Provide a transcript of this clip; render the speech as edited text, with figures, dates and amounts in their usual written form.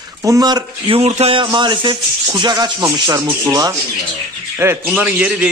Bunlar yumurtaya maalesef kucak açmamışlar mutluluğa. Evet, bunların yeri